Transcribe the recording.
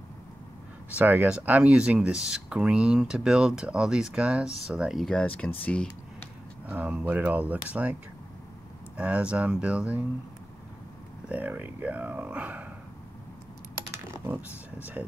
Sorry guys, I'm using the screen to build all these guys so that you guys can see what it all looks like as I'm building. There we go. Whoops, his head.